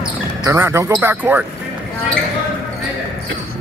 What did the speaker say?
Turn around. Don't go back court.